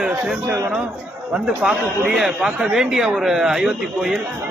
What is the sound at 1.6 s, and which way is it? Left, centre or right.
A man's voice, centre.